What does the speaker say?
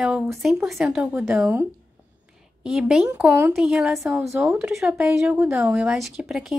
É o 100% algodão e bem em conta em relação aos outros papéis de algodão. Eu acho que para quem